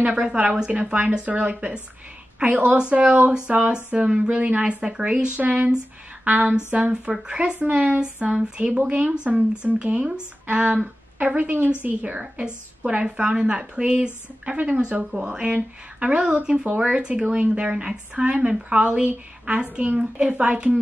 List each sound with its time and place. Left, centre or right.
0.0 s a woman's voice: centre
6.2 s a sound: right
6.5 s a woman's voice: centre